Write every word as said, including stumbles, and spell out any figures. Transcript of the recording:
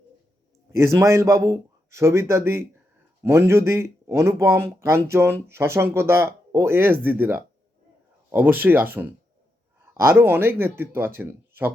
ইসমাইল বাবু, সবিতাদি, মঞ্জুদি, অনুপম, কাঞ্চন, শশাঙ্কদা ও S দিদিরা অবশ্যই আসুন। আরও অনেক নেতৃত্ব আছেন।